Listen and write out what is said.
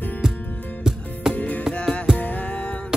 I fear that hell.